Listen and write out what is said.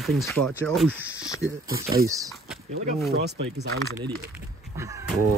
Spot. Oh shit, it's ice. You only got frostbite because I was an idiot. Whoa.